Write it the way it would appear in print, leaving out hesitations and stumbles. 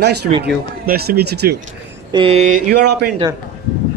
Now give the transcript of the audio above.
Nice to meet you. Nice to meet you too. You are a painter.